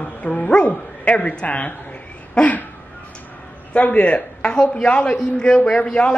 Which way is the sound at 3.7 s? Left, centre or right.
Left.